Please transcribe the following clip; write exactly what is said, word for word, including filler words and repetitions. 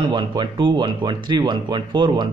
one point two one point three one point four one.